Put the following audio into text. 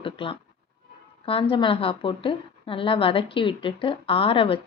போட்டுக்கலாம். காஞ்ச மிளகா போட்டு நல்லா வதக்கி விட்டுட்டு ஆற வச்சு.